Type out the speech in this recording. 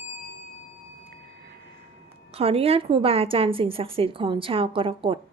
ขออนุญาตครูบาอาจารย์สิ่งศักดิ์สิทธิ์ของชาวกรกฎ